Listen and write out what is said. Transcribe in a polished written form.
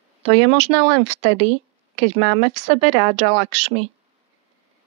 To je možné len vtedy, keď máme v sebe Rádža Lakšmi.